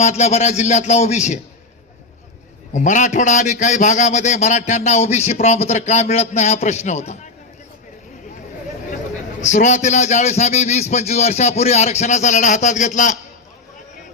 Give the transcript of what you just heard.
बऱ्याच जिल्ह्यातला ओबीसी, मराठवाडा आणि काही भागामध्ये मराठ्यांना ओबीसी प्रमाणपत्र का मिळत नाही हा प्रश्न होता. सुरुवातीला ज्यावेळेस आम्ही 20-25 वर्षापूर्वी आरक्षणाचा लढा हातात घेतला.